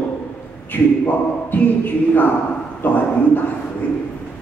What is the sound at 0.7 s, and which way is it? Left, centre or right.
Speech, left.